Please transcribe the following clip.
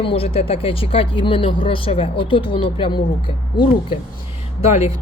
Можете таке чекати, именно грошове. Отут воно прямо у руки. У руки. Далі.